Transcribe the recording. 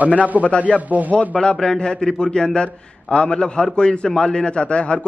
और मैंने आपको बता दिया बहुत बड़ा ब्रांड है त्रिपुर के अंदर, मतलब हर कोई इनसे माल लेना चाहता है, हर कोई।